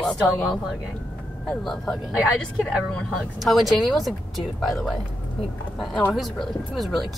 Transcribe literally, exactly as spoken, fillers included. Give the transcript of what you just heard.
Still love hugging. Love hugging. I love hugging. Like, I just give everyone hugs. Oh, and Jamie was a dude, by the way. He, I don't know, he was really, he was really cute.